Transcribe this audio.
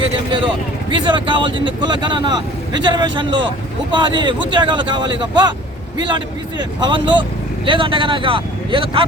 ఏం లేదు. బీసీలకు కావాల్సింది కుల గణన, రిజర్వేషన్లు, ఉపాధి, ఉద్యోగాలు కావాలి తప్ప మీలాంటి బీసీ భవన్లు లేదంటే కనుక ఏదో.